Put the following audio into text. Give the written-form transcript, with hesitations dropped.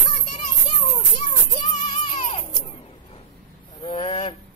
सोते रहेंगे, उठिए उठिए। अरे।